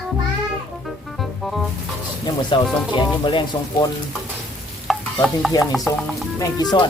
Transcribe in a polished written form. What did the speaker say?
ยามมื้อเช้าส่งแกงยามมื้อแลงส่งป่น ตอนเที่ยงๆ นี่ส่งแมงจีซอน